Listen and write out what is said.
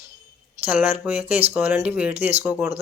చల్లారిపోయాక వేసుకోవాలండి, వేడి వేసుకోకూడదు.